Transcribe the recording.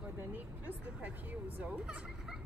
On va donner plus de papier aux autres.